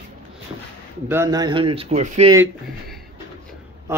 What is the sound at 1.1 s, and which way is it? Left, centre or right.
Speech, centre.